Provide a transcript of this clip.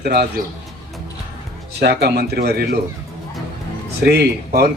రాజు శాఖ మంత్రివర్యులు శ్రీ పవన్.